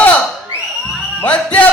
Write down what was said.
ಮಧ್ಯ.